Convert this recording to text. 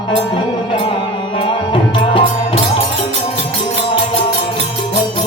બધું જાણવા.